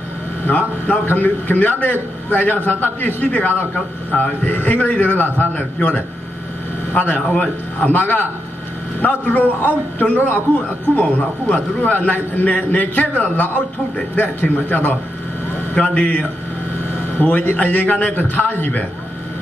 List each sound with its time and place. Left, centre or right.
0.5 s a man's voice: left